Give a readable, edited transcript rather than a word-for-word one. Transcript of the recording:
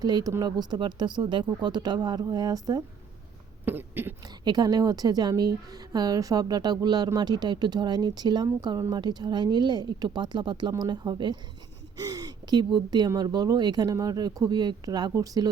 দেখলেই তোমরা বুঝতে পারতেছো, দেখো কতটা ভার হয়ে আছে। এখানে হচ্ছে যে আমি সব ডাটাগুলার মাটিটা একটু ঝরাই নিচ্ছিলাম, কারণ মাটি ঝরাই নিলে একটু পাতলা পাতলা মনে হবে। কি বুদ্ধি আমার বলো। এখানে আমার খুবই একটু রাগ উঠছিল।